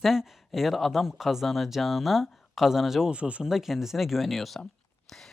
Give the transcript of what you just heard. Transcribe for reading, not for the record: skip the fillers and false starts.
Eğer adam kazanacağı hususunda kendisine güveniyorsa.